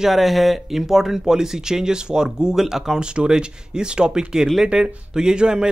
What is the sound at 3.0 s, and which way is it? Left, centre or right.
Speech, right.